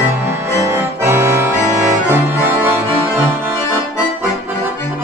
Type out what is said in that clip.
(no speech)